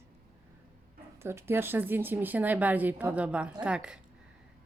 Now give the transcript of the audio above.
To pierwsze zdjęcie mi się najbardziej podoba. Tak.